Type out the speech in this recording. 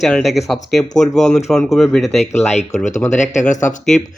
চ্যানেলটাকে সাবস্ক্রাইব করবে, অনুসরণ করবে, ভিডিওতে একটা লাইক করবে। তোমাদের একটা করে সাবস্ক্রাইব।